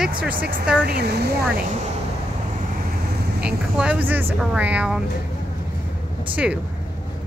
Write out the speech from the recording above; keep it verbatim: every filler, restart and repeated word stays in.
Six or six thirty in the morning and closes around two.